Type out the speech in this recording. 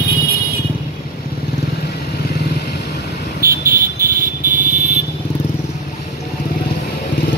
(no speech)